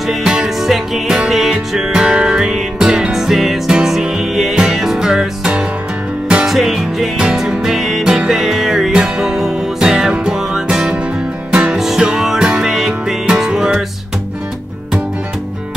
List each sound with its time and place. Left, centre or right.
0.0 s music: centre